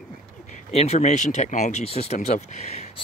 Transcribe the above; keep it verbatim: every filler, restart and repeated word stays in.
Information technology systems of